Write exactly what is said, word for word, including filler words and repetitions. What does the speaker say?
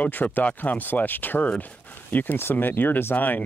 Roadtrip dot com slash turd, you can submit your design.